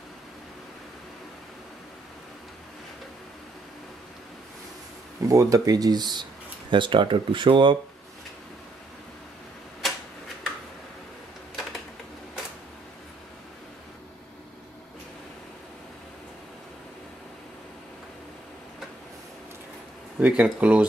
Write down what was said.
Both the pages has started to show up. We can close.